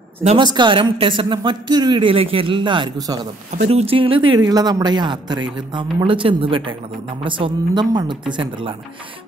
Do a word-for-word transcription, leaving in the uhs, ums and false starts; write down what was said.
നമസ്കാരം, ടെസറിന്റെ മറ്റൊരു വീഡിയോയിലേക്ക് എല്ലാവർക്കും സ്വാഗതം. അപ്പോൾ രുചികൾ തേടിയുള്ള നമ്മുടെ യാത്രയിൽ നമ്മൾ ചെന്ന് പെട്ടേക്കണത് നമ്മുടെ സ്വന്തം മണ്ണുത്തി സെൻറ്ററിലാണ്.